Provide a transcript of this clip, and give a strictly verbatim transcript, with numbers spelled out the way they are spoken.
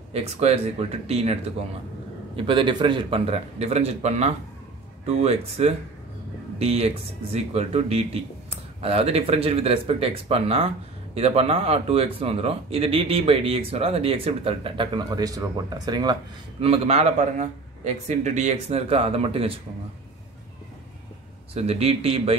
X square is equal to டீன்னு எடுத்துக்கோங்க. இப்போ இதை டிஃப்ரென்ஷியேட் பண்ணுறேன். டிஃப்ரென்ஷியேட் பண்ணால் two x dx is equal to dt. அதாவது differentiate with respect X பண்ணால், இதை பண்ணால் டூ எக்ஸ்னு வந்துடும். இது DD by dx வரும். அந்த டிஎக்ஸ் இப்படி தள்ளிட்டேன், டக்குன்னு ஒரே ஸ்டெப்பை போட்டேன், சரிங்களா? நமக்கு மேலே பாருங்கள், எக்ஸ் இன்ட்டு டிஎக்ஸ்னு இருக்கா? அதை மட்டும் வச்சுக்கோங்க. ஸோ இந்த டிடி பை.